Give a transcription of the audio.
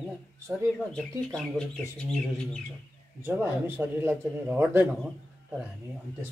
हैन। शरीरमा जति काम गर्छ त्यसै निरोगी हुन्छ। जब हामी शरीरलाई चाहिँ रगड्दैनौँ तर हामी अनि।